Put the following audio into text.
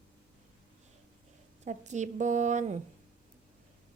จับจีบบน